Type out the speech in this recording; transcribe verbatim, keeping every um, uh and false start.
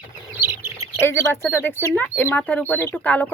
এই যে বাচ্চাটা দেখছেন না, এই মাথার উপরে একটু কালো।